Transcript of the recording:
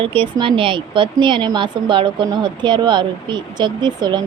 કેસમાં ન્યાય, પત્ની અને માસૂમ બાળકોનો હત્યારો આરોપી જગદીશ સોલંકી.